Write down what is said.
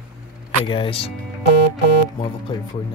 Hey guys, Marvel Player 49.